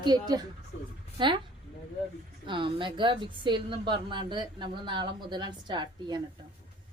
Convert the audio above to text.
Mega big sale എന്നും പറഞ്ഞാണ്ട് നമ്മൾ നാളെ മുതലാണ് സ്റ്റാർട്ട് ചെയ്യാൻ കേട്ടോ.